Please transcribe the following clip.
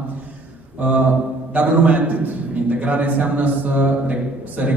Dar nu numai atât. Integrare înseamnă să